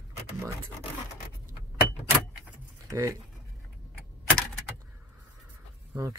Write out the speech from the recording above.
But okay.